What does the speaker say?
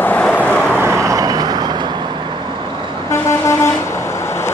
(no speech)